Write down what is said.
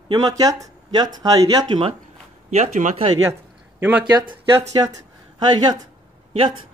Yumak yat. Yat. Hayır yat Yumak. Yat Yumak, hayır yat. Yumak yat. Yat yat. Hayır yat. Yat.